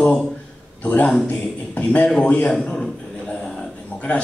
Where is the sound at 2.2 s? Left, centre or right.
Left.